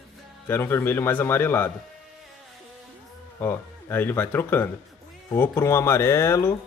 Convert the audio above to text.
Quero um vermelho mais amarelado. Ó, aí ele vai trocando. Vou por um amarelo.